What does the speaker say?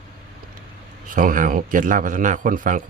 2567 ลาวพัฒนาคนฟัง